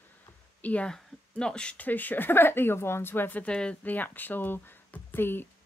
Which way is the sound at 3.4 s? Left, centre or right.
Centre.